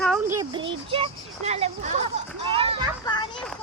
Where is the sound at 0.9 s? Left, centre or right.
Right.